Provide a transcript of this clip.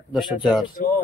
10,000।